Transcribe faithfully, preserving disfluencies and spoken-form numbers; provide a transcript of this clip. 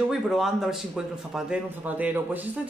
Yo voy probando a ver si encuentro un zapatero, un zapatero. Pues este